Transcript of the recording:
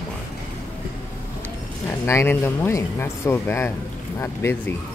At 9 in the morning, not so bad, not busy.